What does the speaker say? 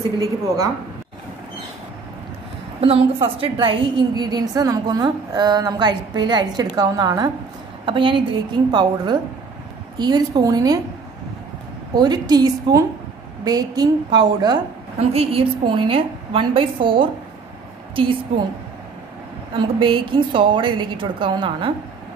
റെസിപ്പിയിലേക്ക് പോകാം. അപ്പം നമുക്ക് first dry ingredients നമുക്ക് അരിപ്പയിൽ അരിച്ചെടുക്കാവുന്നതാണ്. അപ്പം ഞാൻ ഈ ബേക്കിംഗ് പൗഡർ ഈ ഒരു സ്പൂണിന് 1 teaspoon baking powder, നമുക്ക് ഈ ഒരു സ്പൂണിന് 1/4 ടീസ്പൂൺ നമുക്ക് ബേക്കിംഗ് സോഡ ഇതിലേക്ക് ഇട്ട് കൊടുക്കാവുന്നതാണ്.